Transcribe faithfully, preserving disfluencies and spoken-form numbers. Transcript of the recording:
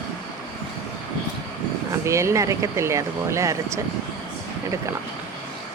അവിയലിന് അരയ്ക്കത്തില്ലേ, അതുപോലെ അരച്ച് എടുക്കണം.